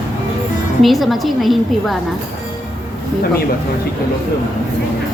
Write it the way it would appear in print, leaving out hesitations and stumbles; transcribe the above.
มีสมาชิกในหินปีว่านะ ถ้ามีบัตรสมาชิกจะลดเพิ่ม